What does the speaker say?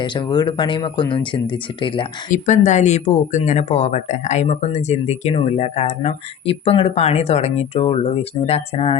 ശേഷം വീട് പണിയുമൊക്കെ ചിന്തിച്ചിട്ടില്ല. ഇപ്പം എന്തായാലും ഈ പോക്ക് ഇങ്ങനെ പോവട്ടെ, അയിമക്കൊന്നും ചിന്തിക്കണമില്ല. കാരണം ഇപ്പം ഇങ്ങോട്ട് പണി തുടങ്ങിയിട്ടേ ഉള്ളൂ. വിഷ്ണുവിന്റെ അച്ഛനാണ്.